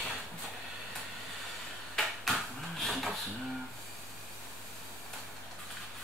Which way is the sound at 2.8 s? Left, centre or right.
Centre.